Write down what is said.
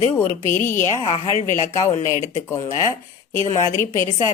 ஒரு பெரிய அகல் விளக்கா ஒன்று எடுத்துக்கோங்க. இது மாதிரி பெருசாக.